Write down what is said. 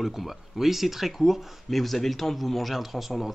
Le combat. Vous voyez, c'est très court, mais vous avez le temps de vous manger un transcendantal.